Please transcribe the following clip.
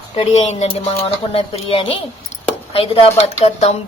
Ready అయిందండి మనం అనుకున్న బిర్యానీ, హైదరాబాద్ కా దమ్.